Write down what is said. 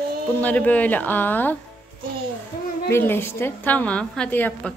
Bunları böyle al. Birleştir. Tamam, hadi yap bakalım.